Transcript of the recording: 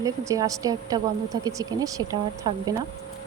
যে আষ্টে একটা গন্ধ থাকে চিকেনের, সেটা আর থাকবে না।